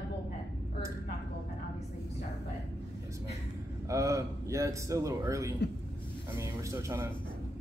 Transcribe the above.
Bullpen, or not the bullpen, obviously you start, but. Yes, ma'am. Yeah, it's still a little early. I mean, we're still trying to.